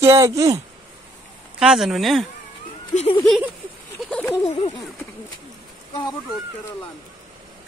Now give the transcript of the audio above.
के आयो कि कहाँ जानु भने? कहाँबाट हो तेरो लान?